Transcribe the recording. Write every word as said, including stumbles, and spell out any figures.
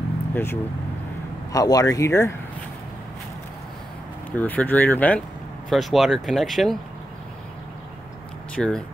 Here's your hot water heater, your refrigerator vent, fresh water connection. It's your